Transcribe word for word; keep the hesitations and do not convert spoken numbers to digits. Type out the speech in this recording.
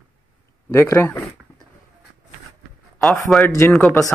देख रहे हैं, ऑफ वाइट जिनको पसंद।